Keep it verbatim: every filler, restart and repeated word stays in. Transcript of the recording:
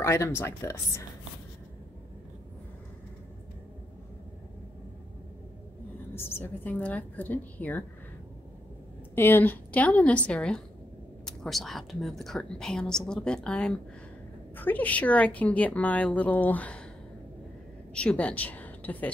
Items like this. And this is everything that I've put in here. And down in this area, of course, I'll have to move the curtain panels a little bit. I'm pretty sure I can get my little shoe bench to fit.